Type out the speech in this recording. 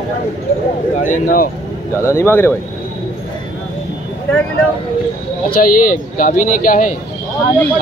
9.5। ज़्यादा नहीं मांग रहे भाई। अच्छा, ये गाभिन है क्या है?